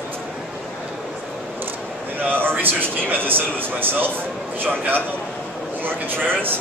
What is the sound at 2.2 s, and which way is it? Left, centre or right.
A man's voice, right.